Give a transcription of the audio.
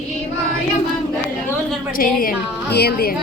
చేయండి, ఏం తీయండి.